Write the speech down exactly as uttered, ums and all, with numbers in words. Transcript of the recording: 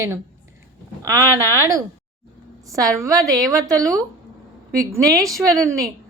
ఆనాడు సర్వదేవతలు విఘ్నేశ్వరుణ్ణి.